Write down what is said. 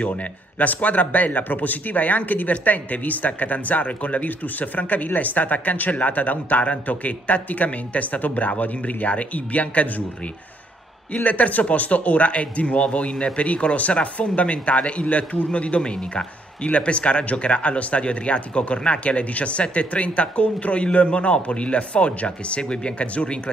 La squadra bella, propositiva e anche divertente vista a Catanzaro e con la Virtus Francavilla è stata cancellata da un Taranto che tatticamente è stato bravo ad imbrigliare i biancazzurri. Il terzo posto ora è di nuovo in pericolo, sarà fondamentale il turno di domenica. Il Pescara giocherà allo Stadio Adriatico Cornacchia alle 17:30 contro il Monopoli, il Foggia che segue i biancazzurri in classifica.